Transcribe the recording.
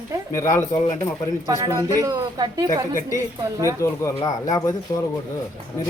మీరు రాళ్ళు తోలాలంటే మా పర్మిషన్ తీసుకోండి, లెక్క కట్టి మీరు తోలుకోవాలా, లేకపోతే తోలకూడదు. మీరు.